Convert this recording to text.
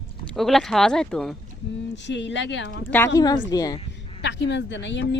ওগুলা খাওয়া যায় তো? সেই লাগে আমার। টাকি মাছ দিয়ে। টাকি মাছ দিয়ে না, এমনি।